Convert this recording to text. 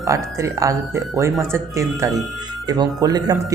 Part 3 আসবে ওই মাসের 3 তারিখ এবং পল্লীগ্রাম।